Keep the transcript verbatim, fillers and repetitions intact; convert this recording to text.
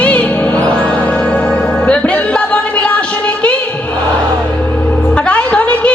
বৃন্দাবন বিলাসিনী কি? রায়ধনী কি?